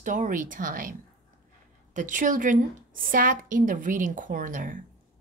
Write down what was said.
Story time. The children sat in the reading corner.